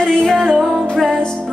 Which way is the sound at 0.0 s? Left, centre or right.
Centre.